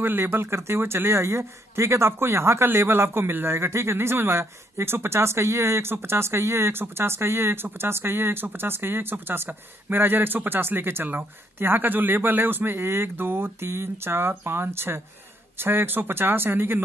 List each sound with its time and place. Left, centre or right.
0.0 s speech: right